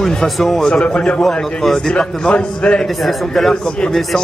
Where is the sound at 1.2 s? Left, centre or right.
Centre.